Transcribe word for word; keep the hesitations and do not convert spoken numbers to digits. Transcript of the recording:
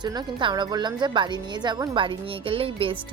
জন্য, কিন্তু আমরা বললাম যে বাড়ি নিয়ে যাবো, বাড়ি নিয়ে গেলেই বেস্ট।